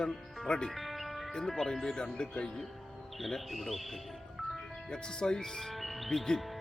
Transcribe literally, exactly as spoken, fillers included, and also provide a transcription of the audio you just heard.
Ready എന്ന് പറയുമ്പോൾ രണ്ട് കൈ ഇങ്ങനെ ഇവിടെ ഒക്കെ ചെയ്യുക. Exercise begin.